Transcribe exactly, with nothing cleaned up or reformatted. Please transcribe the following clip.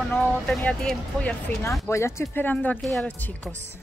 No tenía tiempo y al final pues ya estoy esperando aquí a los chicos.